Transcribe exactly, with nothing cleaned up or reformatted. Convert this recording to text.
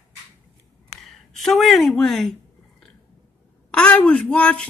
So anyway, I was watching.